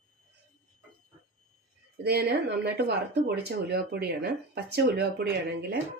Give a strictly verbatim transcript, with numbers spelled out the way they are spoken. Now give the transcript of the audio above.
ഇത് ഞാൻ നന്നായിട്ട് വറുത്ത് പൊടിച്ച ഉലുവാപ്പൊടിയാണ്. പച്ച ഉലുവാപ്പൊടിയാണെങ്കിൽ.